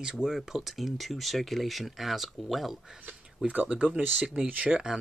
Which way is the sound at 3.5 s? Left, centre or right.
Right.